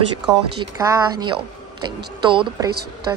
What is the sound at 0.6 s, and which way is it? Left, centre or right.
Speech, centre.